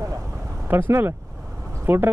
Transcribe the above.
Personal scooter.